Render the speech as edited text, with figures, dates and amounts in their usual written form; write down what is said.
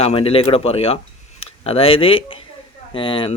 കമൻറ്റിലേക്കൂടെ പറയുക. അതായത്.